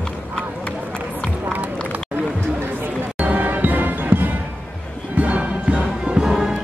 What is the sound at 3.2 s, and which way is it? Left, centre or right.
Music, right.